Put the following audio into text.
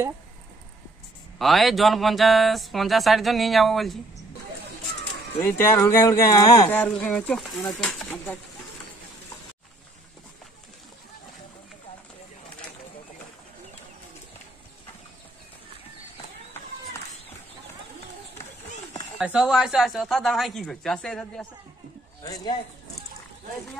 হ্যাঁ, এই জন 50-60 জন নিয়ে যাবো বলছি। এই টায়ার হুড়কাই হুড়কাই, হ্যাঁ। টায়ার হুড়কাই, চো, আমরা চো। আসো, আসো, আসো, তা দাঁড়ায় কি করছো? আসো, এধার দিয়ে আসো।